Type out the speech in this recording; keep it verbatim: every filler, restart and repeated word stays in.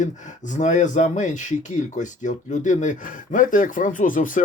Знає за менші кількості. От людини, знаєте, як французи все.